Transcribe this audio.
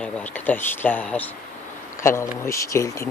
Merhaba arkadaşlar. Kanalıma hoş geldiniz.